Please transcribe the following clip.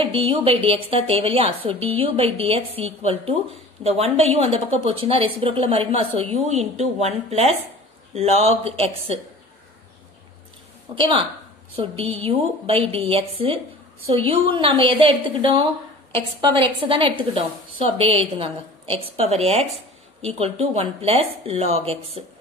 Du by dx தான் தேவை இல்லையா? So du by dx equal to இந்த 1 by u அந்த பக்கம் போச்சுன்னா reciprocal மாறிடுமா? So u into 1 plus log x, ஓகேவா? So du by dx. So u நம்ம எதை எடுத்துக்கிட்டோம்? X power x தானே எடுத்துக்கிட்டோம். ஸோ அப்படியே எழுதுங்க, x power x equal to 1 plus log x.